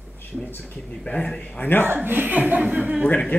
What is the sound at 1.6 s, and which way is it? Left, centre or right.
Speech, left.